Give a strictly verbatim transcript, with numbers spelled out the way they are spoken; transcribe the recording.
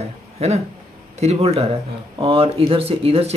है ना, three volt आ रहा है। और इधर से इधर।